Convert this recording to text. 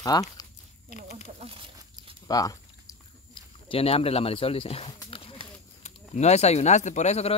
¿Ah? Pa. Tiene hambre la Marisol, dice. No desayunaste, por eso creo.